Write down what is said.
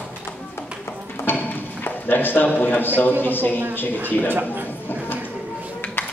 Next up, we have Sophie singing Chiquitita.